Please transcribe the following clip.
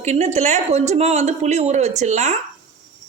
கிண்ணத்தில் கொஞ்சமாக வந்து புளி ஊற வச்சிடலாம்.